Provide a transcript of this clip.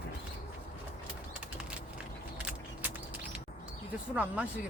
이제 술 안 마시기로.